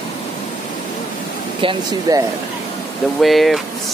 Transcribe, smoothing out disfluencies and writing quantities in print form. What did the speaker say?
You can see there the waves.